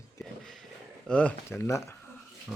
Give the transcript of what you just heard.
Oh, tiyan na.